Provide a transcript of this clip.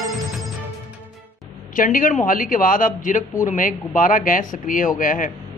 चंडीगढ़ मोहाली के बाद अब जीरकपुर में गुब्बारा गैस सक्रिय हो गया है।